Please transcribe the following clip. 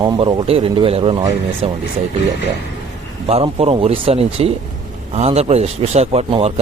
November 1, 2024 వేసామండి cycle యాత్ర. బరంపురం ఒరిస్సా నుంచి ఆంధ్రప్రదేశ్ విశాఖపట్నం వరకు.